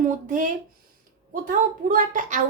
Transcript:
মধ্যে কোথাও পুরো একটা।